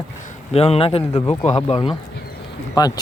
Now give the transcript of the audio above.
બેહું નાખી દીધો ભૂકો હબાવનો. 5.